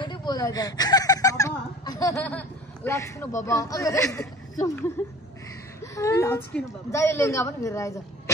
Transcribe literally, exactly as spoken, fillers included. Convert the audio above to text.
बोलाएछ। लक्ष्मण बाबा। जायो लेङ्गा पनि फेरि आएछ।